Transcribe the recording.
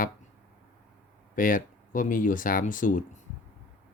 8 ก็มีอยู่ 3 สูตร